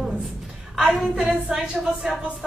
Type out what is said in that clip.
Aí o interessante é você apostar.